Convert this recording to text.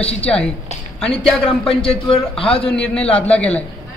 आहे आणि त्या ग्रामपंचायतीवर हा जो निर्णय लादला गेला आहे.